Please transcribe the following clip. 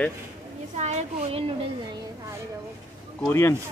ये सारे Korean noodles हैं, ये सारे कोरियन।